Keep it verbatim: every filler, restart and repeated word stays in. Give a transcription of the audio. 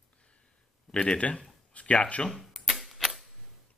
Vedete? Schiaccio.